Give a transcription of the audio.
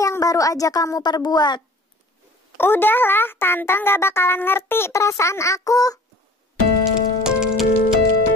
Yang baru aja kamu perbuat? Udahlah, Tante nggak bakalan ngerti perasaan aku.